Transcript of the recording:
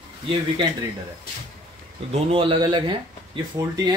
ये weekend reader है। तो दोनों अलग अलग हैं, ये फोल्टी हैं।